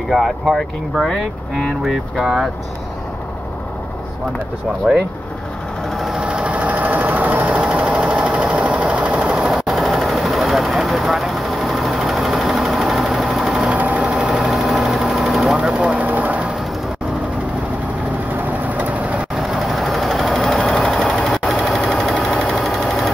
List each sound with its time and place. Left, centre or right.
0.1 s speech: centre
1.0 s speech: centre
2.2 s speech: centre
4.9 s speech: centre
5.9 s sewing machine: centre
6.2 s sewing machine: centre
9.4 s vehicle: centre
13.7 s sewing machine: right
14.1 s engine: centre
16.0 s sewing machine: right
18.7 s vehicle: right
19.3 s vehicle: centre
20.6 s sewing machine: centre
21.0 s a sound: centre